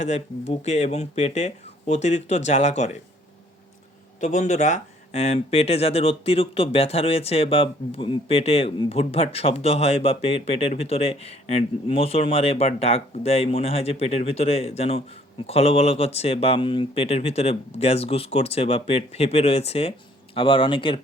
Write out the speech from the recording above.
যায় বুকে এবং পেটে অতিরিক্ত জ্বালা করে। তো বন্ধুরা, পেটে যাদের অতিরিক্ত ব্যথা রয়েছে বা পেটে ভুটভাট শব্দ হয় বা পেটের ভিতরে মোচড় মারে বা ডাক দেয়, মনে হয় যে পেটের ভিতরে যেন খলবল করছে বা পেটের ভিতরে গ্যাস গুস করছে বা পেট ফেঁপে রয়েছে, আবার অনেকের।